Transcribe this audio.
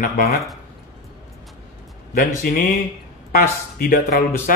Enak banget. Dan di sini pas, tidak terlalu besar.